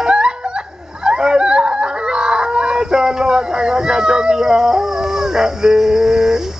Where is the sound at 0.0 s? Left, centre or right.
Right.